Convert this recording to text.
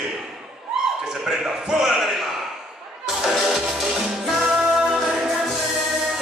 Que se prenda fuego la tarima.